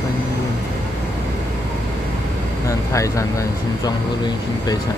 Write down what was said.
那泰山站新庄和轮新北产。